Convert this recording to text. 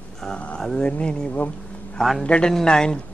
അത് തന്നെ ഇനിയിപ്പം 109.